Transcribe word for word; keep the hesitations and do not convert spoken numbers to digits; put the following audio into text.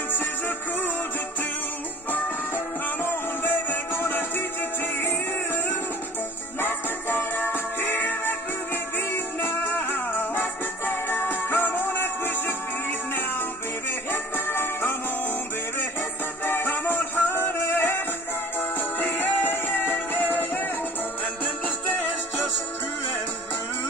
Is a cool to do. Come on, baby, gonna teach it to you. Mashed potato. Hear that groovy beat now. Mashed potato. Come on and twist your feet now, baby. Come on, baby. Come on, honey. Yeah, yeah, yeah, yeah. And then this dance just grew and grew.